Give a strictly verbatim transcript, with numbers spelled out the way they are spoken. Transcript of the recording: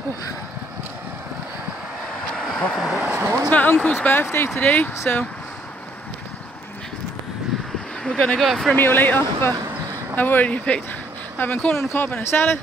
It's my uncle's birthday today, so we're gonna go out for a meal later, but I've already picked, I'm having corn on the cob and a salad.